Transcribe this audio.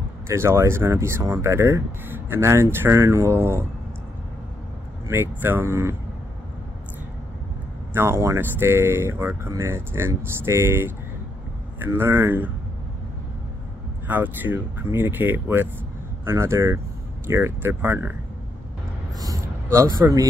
There's always going to be someone better, and that in turn will make them not want to stay or commit and stay and learn how to communicate with their partner. Love for me.